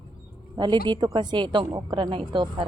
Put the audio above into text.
Bali dito kasi itong okra na ito.